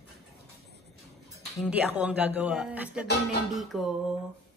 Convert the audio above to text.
Hindi ako ang gagawa. Guys, gagawin na yung biko.